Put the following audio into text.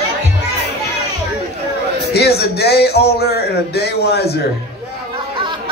He is a day older and a day wiser.